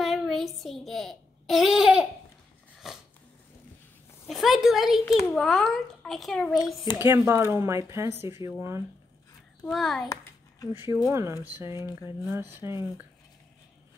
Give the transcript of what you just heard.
I'm erasing it. If I do anything wrong, I can erase it. You can borrow my pens if you want. Why? If you want, I'm saying. I'm not saying.